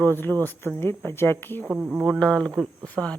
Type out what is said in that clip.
రోజులు వస్తుంది బజాకి 3-4 సార్లు.